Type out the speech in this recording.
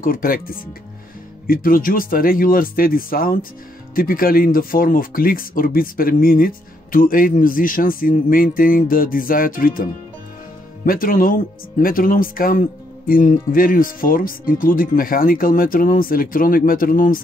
Or practicing. It produced a regular steady sound, typically in the form of clicks or beats per minute, to aid musicians in maintaining the desired rhythm. Metronomes come in various forms, including mechanical metronomes, electronic metronomes,